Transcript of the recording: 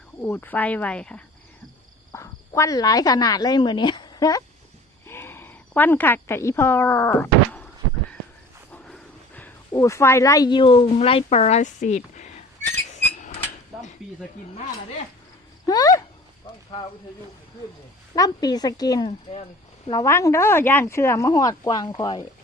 อูดไฟไว้ค่ะ ควันหลายขนาดเลยมื้อนี้ ควันคักกับอีพอ อูดไฟไล่ยุง ไล่ปรสิต ลัมปีสกินมาแล้วเด้ ฮะ ฟังข่าววิทยุขึ้นนี่ ลัมปีสกิน แม่น ระวังเด้อ ย่านเชื้อมาฮอดกวางข่อย